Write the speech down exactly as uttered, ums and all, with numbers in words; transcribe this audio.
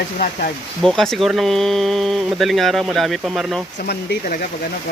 Charge mo na charge. Bukas siguro ng madaling araw, madami pa, Mar, no? Sa Monday talaga pag ano.